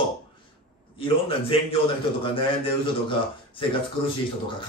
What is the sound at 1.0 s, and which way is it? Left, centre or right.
Mantra, centre.